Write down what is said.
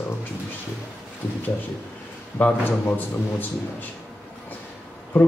Oczywiście w tym czasie bardzo mocno umocniła się.